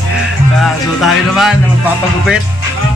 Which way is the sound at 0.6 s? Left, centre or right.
Centre.